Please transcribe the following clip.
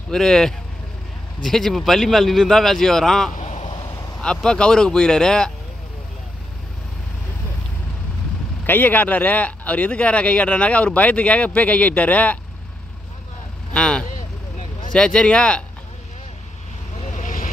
ஒரு ஜேசிபி பள்ளி மேலே நின்று தான் வேலை செய்ய வரோம். அப்பா கவுருக்கு போயிடுறாரு. கையை காட்டுறாரு. அவர் எதுக்கார கை காட்டுறாருனாக்கா அவர் பயத்துக்காக போய் கை காட்டாரு. ஆ சரி சரிங்க.